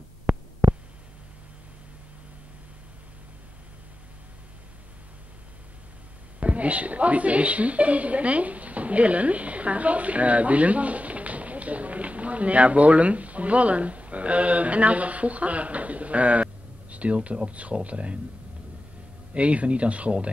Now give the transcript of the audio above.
Wissen. Nee? Willen, vraag. Willen. Nee. Ja, wolen. Wollen. En nou vervoegen? Stilte op het schoolterrein. Even niet aan school denken.